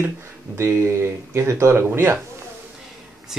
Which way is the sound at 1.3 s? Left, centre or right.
Right.